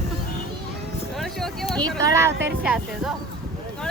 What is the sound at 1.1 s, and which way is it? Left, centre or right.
Speech, centre.